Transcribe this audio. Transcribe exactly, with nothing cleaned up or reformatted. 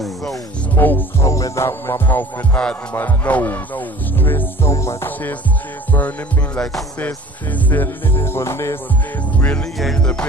Smoke coming out my mouth and out my nose. Stress on my chest, burning me like cess. Settling for less, really ain't the best.